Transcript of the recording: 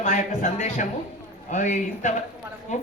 మా యొక్క సందేశము. ఇంతవరకు మనము.